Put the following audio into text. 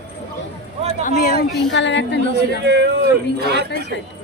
আমি এরকম pink colour একটা নিয়েছিলাম, পিঙ্ক কালারটাই।